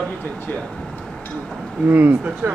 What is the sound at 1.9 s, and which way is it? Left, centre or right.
Speech, right.